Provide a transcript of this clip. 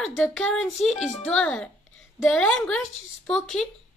The currency is dollar. The language spoken